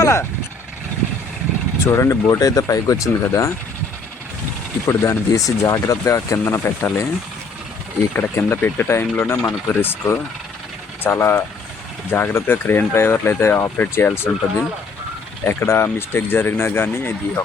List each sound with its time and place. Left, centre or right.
0.0 s speech: left
1.8 s speech: left
4.9 s speech: left
6.4 s speech: left
8.1 s speech: left
15.4 s speech: left